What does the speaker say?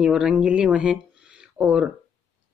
और रंगीली हुए हैं। और।